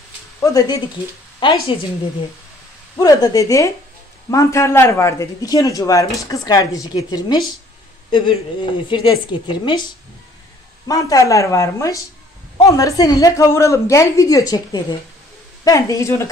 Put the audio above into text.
O da dedi ki Ayşe'cim dedi, burada dedi mantarlar var dedi. Diken ucu varmış, kız kardeşi getirmiş. Öbür Firdevs getirmiş. Mantarlar varmış. Onları seninle kavuralım. Gel video çek dedi. Ben de hiç onu